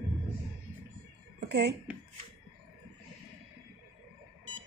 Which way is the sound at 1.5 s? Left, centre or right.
Right.